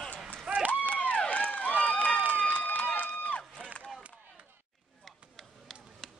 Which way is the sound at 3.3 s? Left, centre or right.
Left.